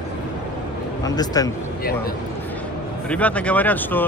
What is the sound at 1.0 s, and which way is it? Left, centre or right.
Speech, centre.